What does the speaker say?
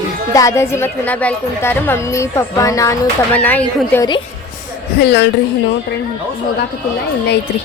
ದಾದಾಜಿ ಮತ್ತು ಮುನ್ನಾ ಬ್ಯಾಲ್ ಕುಂತಾರ. ಮಮ್ಮಿ, ಪಪ್ಪ, ನಾನು, ತಮ್ಮನ ಇಲ್ಲಿ ಕುಂತೇವ್ರಿ. ಇಲ್ಲಿ ನೋಡ್ರಿ, ನೋ ಟ್ರೈನ್ ಹೋಗಾಕತ್ತಿಲ್ಲ, ಇಲ್ಲ ಐತ್ರಿ.